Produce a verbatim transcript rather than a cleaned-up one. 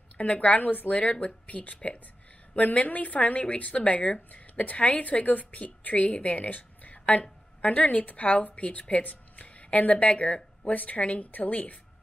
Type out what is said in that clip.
and the ground was littered with peach pits. When Minli finally reached the beggar, the tiny twig of peach tree vanished un- underneath the pile of peach pits, and the beggar was turning to leaf.